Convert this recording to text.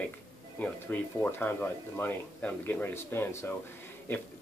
Make, you know, 3-4 times the money that I'm getting ready to spend. So if